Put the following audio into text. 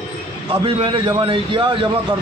अभी मैंने जमा नहीं किया, जमा कर।